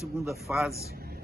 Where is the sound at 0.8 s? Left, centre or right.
Right.